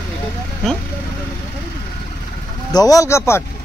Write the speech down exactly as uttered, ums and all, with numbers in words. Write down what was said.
হুম, double का पाट।